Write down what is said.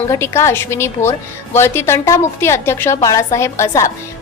संघटिका अश्विनी भोर, वळती तंटामुक्ती अध्यक्ष बाळासाहेब अजाब.